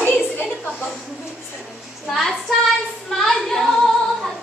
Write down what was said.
Last time, smile.